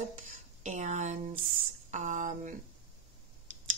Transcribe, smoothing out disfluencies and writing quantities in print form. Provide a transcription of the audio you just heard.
And